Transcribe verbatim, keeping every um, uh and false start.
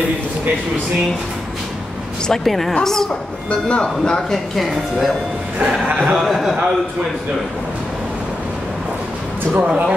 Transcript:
Just in case you were seen. It's like being asked. I don't know if I, no, no, I can't can't answer that one. How, how are the twins doing? So, how